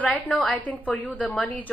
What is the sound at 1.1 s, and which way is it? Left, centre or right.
Speech, left.